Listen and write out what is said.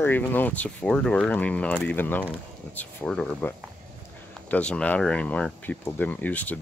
Even though it's a four-door, I mean, not even though it's a four-door, but it doesn't matter anymore. People didn't used to